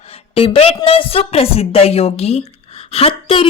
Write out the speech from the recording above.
ಟಿಬೆಟ್ನ ಸುಪ್ರಸಿದ್ಧ ಯೋಗಿ 10.